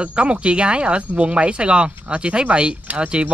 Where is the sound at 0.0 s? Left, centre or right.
Right.